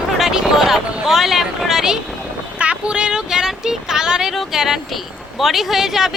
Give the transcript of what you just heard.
Embroidery করা, boil embroidery, কাপড়েরও guarantee, কালারেরও guarantee. Body হয়ে যাবে।